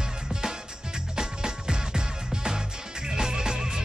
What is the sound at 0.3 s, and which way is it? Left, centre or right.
Music, right.